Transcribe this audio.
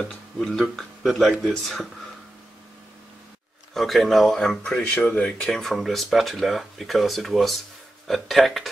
It would look a bit like this. Okay, now I'm pretty sure they came from the spatula because it was attacked.